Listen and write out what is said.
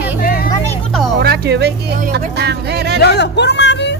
Bukan iku to. Ora dhewe iki kentang. Lho, lho, kurang mari.